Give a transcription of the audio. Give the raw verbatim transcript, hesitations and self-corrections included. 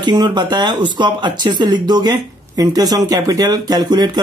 Working note बताया उसको आप अच्छे से लिख दोगे, interest on capital calculate कर।